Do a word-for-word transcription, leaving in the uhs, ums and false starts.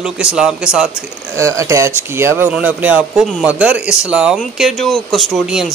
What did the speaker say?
इस्लाम के साथ अटैच किया है उन्होंने अपने आप को, मगर इस्लाम के जो कस्टोडियंस।